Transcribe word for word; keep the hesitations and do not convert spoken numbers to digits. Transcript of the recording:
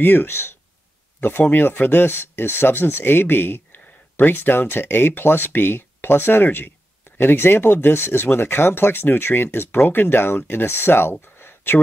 Use. The formula for this is substance A B breaks down to A plus B plus energy. An example of this is when a complex nutrient is broken down in a cell to